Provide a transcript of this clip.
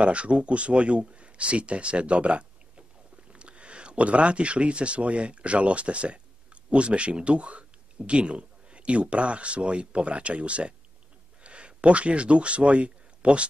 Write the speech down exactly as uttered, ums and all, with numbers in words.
Otvaraš ruku svoju, site se dobra. Odvratiš lice svoje, žaloste se. Uzmeš im duh, ginu i u prah svoj povraćaju se. Pošlješ duh svoj, postanu.